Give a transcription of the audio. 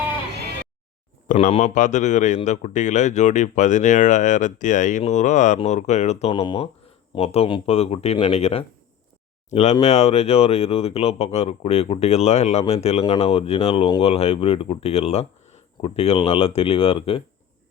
இப்போ நம்ம பார்த்துருக்கிற இந்த குட்டிகளை ஜோடி 17,500 600க்கோ எடுத்தோம் நம்ம. மொத்தம் 30 குட்டின்னு நினைக்கிறேன். எல்லாமே ஆவரேஜாக ஒரு 20 கிலோ பக்கம் இருக்கக்கூடிய குட்டிகள் தான். எல்லாமே தெலுங்கானா ஒரிஜினல் ஒங்கோல் ஹைப்ரிட் குட்டிகள் தான். குட்டிகள் நல்லா தெளிவாக இருக்குது.